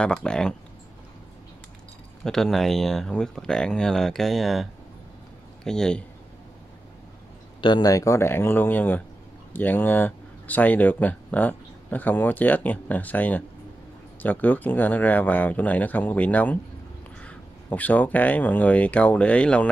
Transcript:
Bạc đạn. Ở trên này không biết bạc đạn hay là cái gì. Trên này có đạn luôn nha mọi người. Dạng xoay được nè, đó, nó không có chết nha, nè xoay nè. Cho cước chúng ta nó ra vào chỗ này nó không có bị nóng. Một số cái mọi người câu để ý lâu.